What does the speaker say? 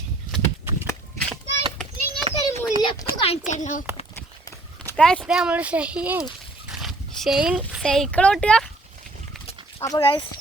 നിങ്ങൾക്കൊരു മുല്ലപ്പൂ കാണിച്ചു. ഗൈസ്, നമ്മൾ ഷഹീൻ സൈക്കിൾ ഓട്ടുക. അപ്പോൾ ഗൈസ്.